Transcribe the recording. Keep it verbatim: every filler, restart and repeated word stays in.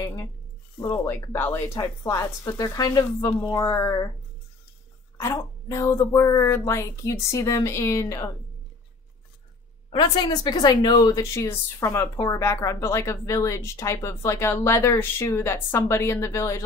Little like ballet type flats, but they're kind of a more, I don't know the word, like you'd see them in a, I'm not saying this because I know that she's from a poorer background, but like a village type of, like a leather shoe that somebody in the village.